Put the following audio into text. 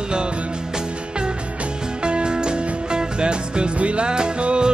Loving. That's 'cause we like.